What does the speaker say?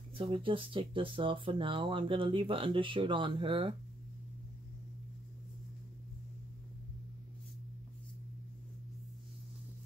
So we just take this off for now. I'm going to leave her undershirt on her.